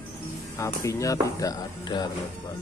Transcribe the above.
Apinya tidak ada teman-teman.